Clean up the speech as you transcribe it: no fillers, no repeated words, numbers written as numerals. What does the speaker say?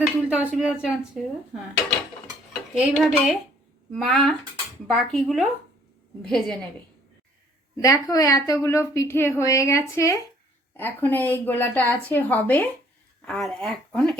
তুলতে অসুবিধা হচ্ছে। হ্যাঁ, এইভাবে মা বাকিগুলো ভেজে নেবে। দেখো এতগুলো পিঠে হয়ে গেছে, এখন এই গোলাটা আছে হবে। আর এখন।